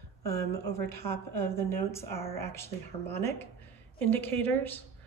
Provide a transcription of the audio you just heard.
Over top of the notes are actually harmonic indicators.